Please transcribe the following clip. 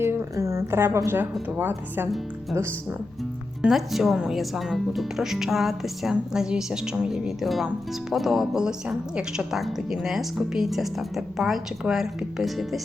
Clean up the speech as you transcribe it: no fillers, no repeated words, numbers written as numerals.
Треба вже готуватися до сну. На цьому я з вами буду прощатися. Надіюся, що моє відео вам сподобалося. Якщо так, тоді не скупіться, ставте пальчик вверх, підписуйтесь.